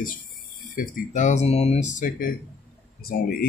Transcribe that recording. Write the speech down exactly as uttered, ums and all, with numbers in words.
It's fifty thousand on this ticket. It's only